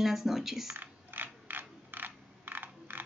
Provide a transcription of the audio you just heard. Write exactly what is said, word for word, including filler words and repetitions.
Las noches.